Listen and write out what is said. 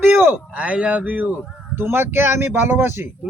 You. I love you. তোমাকে আমি ভালোবাসি।